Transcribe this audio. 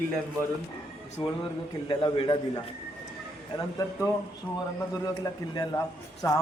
किल्ल्यांवरून सुवर्णदुर्ग किल्ल्याला वेढा दिला. त्यानंतर तो सुवर्णदुर्ग किल्ल्याला 6.